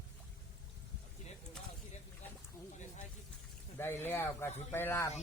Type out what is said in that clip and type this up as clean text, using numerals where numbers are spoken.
ได้แล้วก็สิไปลาบ